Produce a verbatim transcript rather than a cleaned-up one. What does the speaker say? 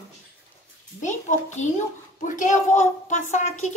Bem pouquinho, porque eu vou passar aqui.